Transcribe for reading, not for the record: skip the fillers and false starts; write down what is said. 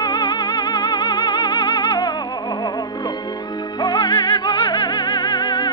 Ahimè!